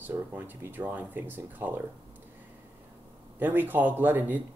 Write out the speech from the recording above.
So we're going to be drawing things in color. Then we call glutInit.